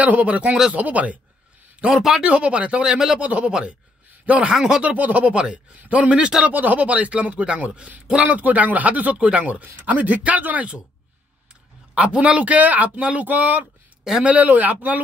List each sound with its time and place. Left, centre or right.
0.0 s speech: right
1.8 s speech: centre
2.2 s speech: centre
4.9 s speech: right
6.5 s speech: right
11.9 s speech: centre